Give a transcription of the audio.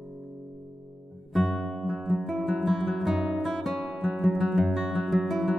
(no speech)